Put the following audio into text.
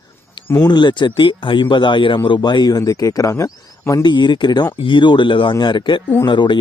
3,50,000 ரூபாய் வந்து கேட்குறாங்க. வண்டி இருக்கிற இடம் ஈரோடில் தாங்க இருக்குது. ஓனருடைய